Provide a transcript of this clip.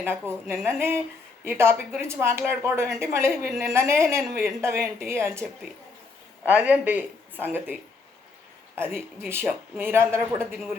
నాకు నిన్ననే ఈ టాపిక్ గురించి మాట్లాడుకోవడం ఏంటి, మళ్ళీ నిన్ననే నేను వినడం ఏంటి అని చెప్పి. అదేంటి సంగతి, అది విషయం. మీరందరూ కూడా దీని గురించి.